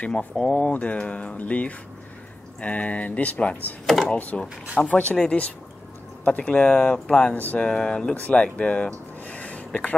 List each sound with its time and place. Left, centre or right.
0.0 s speech: left
3.8 s speech: centre
4.3 s speech: left
7.3 s speech: left
7.6 s speech: centre